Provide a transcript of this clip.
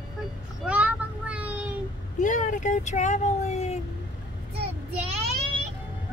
For traveling. Yeah, to go traveling. Today?